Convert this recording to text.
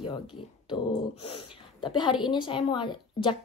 Gitu. Tapi hari ini saya mau ajak